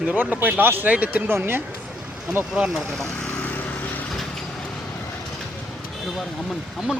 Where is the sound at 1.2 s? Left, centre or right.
Right.